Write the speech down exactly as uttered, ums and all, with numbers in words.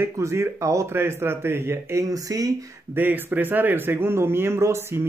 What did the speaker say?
Recurrir a otra estrategia en sí de expresar el segundo miembro similar.